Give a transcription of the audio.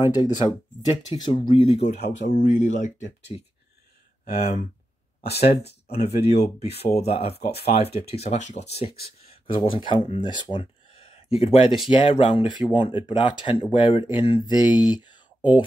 I dig this out. Diptyque's a really good house. I really like Diptyque. I said on a video before that I've got 5 Diptyques. I've actually got 6 because I wasn't counting this one. You could wear this year round if you wanted, but I tend to wear it in the autumn.